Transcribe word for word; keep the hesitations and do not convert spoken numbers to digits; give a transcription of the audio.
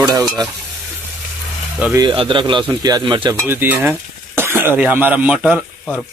Road है उधर। तो अभी अदरक लहसुन प्याज मिर्चा भूज दिए हैं और ये हमारा मटर और।